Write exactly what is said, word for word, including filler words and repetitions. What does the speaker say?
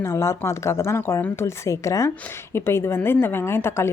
நல்லாயிருக்கும். அதுக்காக தான் நான் குழம்பு தூள் சேர்க்குறேன். இப்போ இது வந்து இந்த வெங்காயம் தக்காளி.